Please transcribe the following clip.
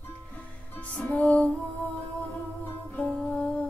Smoke.